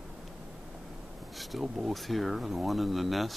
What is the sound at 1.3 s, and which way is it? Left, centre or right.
Speech, centre.